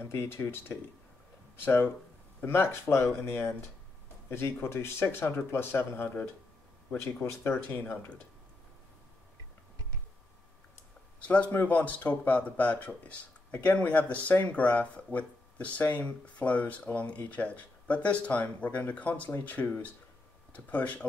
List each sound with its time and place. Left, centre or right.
0.0 s speech: left
11.1 s a sound: centre
11.5 s speech: left